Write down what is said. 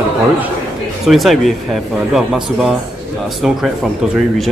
The porridge. So inside we have a lot of Matsuba snow crab from Tottori region.